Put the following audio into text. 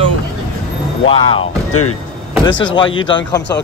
Wow, dude, this is why you don't come to